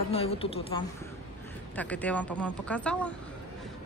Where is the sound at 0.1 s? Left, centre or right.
Centre.